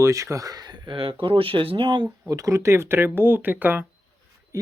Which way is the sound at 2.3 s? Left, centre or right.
Right.